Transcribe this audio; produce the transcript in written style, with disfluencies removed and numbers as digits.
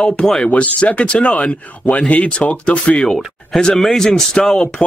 Play was second to none when he took the field. His amazing style of play.